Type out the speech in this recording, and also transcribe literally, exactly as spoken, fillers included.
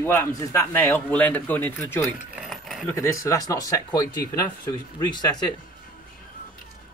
What happens is that nail will end up going into the joint. Look at this, so that's not set quite deep enough, so we reset it.